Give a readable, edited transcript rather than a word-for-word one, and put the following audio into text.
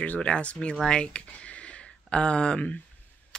Would ask me like,